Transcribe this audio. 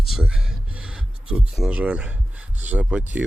Це тут, на жаль, запотіло.